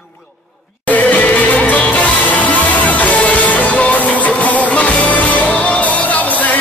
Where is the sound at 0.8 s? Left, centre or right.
Left.